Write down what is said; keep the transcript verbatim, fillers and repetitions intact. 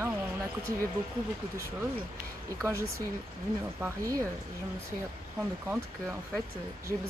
On a cultivé beaucoup, beaucoup de choses. Et quand je suis venue à Paris, je me suis rendu compte que en fait, j'ai besoin.